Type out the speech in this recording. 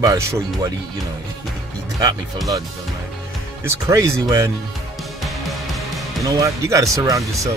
About to show you what he got me for lunch. I'm like, it's crazy when, you know what, you got to surround yourself.